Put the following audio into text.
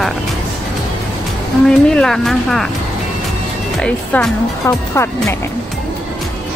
ตรงนี้มีร้านอาหาร ไอซันข้าวผัดแหนม